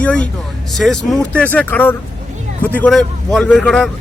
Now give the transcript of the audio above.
ওই শেষ মুহূর্তে এসে কারোর ক্ষতি করে বল বের করার।